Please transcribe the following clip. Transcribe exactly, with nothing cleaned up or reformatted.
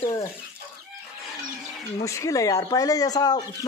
मुश्किल है यार, पहले जैसा उतना।